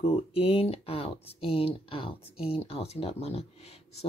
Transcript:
Go in, out, in, out, in, out in that manner. So